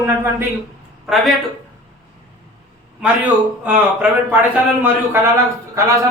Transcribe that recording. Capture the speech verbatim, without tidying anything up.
ఉన్నటువంటి ప్రైవేటు మరియు ప్రైవేట్ పాఠశాలలు మరియు కళాల కళాశాల.